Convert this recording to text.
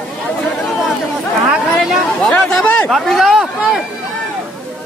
कहाँ खड़े ना? वापिस आओ।